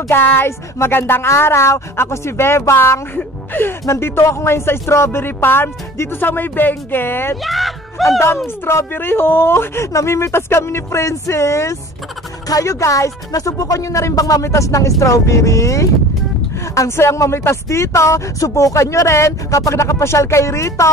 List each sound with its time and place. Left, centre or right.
0.1 s speech: left
7.4 s speech: centre
8.6 s speech: left